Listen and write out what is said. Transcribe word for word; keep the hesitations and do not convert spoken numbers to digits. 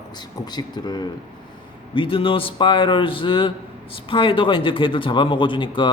곡식- 곡식들을. With no spiders, spider가 이제 걔들 잡아먹어주니까.